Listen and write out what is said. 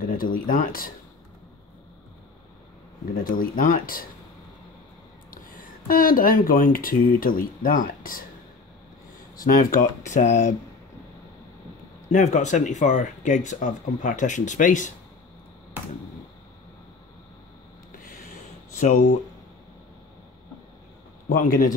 I'm going to delete that. I'm going to delete that. And I'm going to delete that. So now I've got 74 gigs of unpartitioned space. So what I'm going to